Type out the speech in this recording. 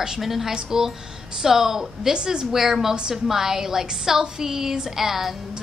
Freshman in high school. So this is where most of my like selfies and